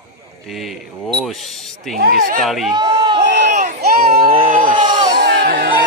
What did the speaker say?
Di wus tinggi sekali. Wus.